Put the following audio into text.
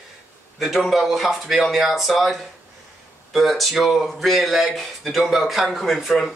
The dumbbell will have to be on the outside, but your rear leg, the dumbbell can come in front.